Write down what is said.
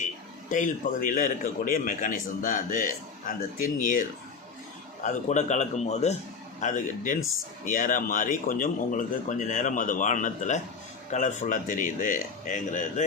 Tail பகுதியில் இருக்கக்கூடிய mechanism தான் அது. அந்த தின் ஏர் அது கூட கலக்கும் போது அது டென்ஸ் ஏராக மாறி கொஞ்சம் உங்களுக்கு கொஞ்சம் நேரம் அது வானத்தில் கலர்ஃபுல்லாக தெரியுதுங்கிறது.